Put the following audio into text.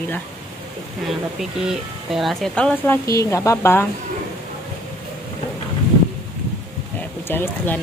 Nah, tapi ki terasnya teles lagi, nggak apa-apa. Kayak bocah wis dolan.